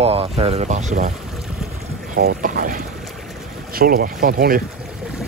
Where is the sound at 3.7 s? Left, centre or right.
Right.